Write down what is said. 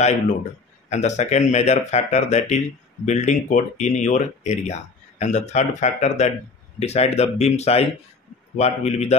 Live load. And the second major factor, that is building code in your area. And the third factor that decide the beam size, what will be the